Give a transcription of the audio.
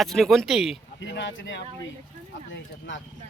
नाचणी कोणती? ही नाचणी आपली. आपल्या ह्याच्यात नाचणी.